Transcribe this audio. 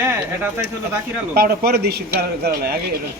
হ্যাঁ, এটা চাইছে হলো জাকির আলম। পাউডার পরে দিস, যারা যারা নাই আগে।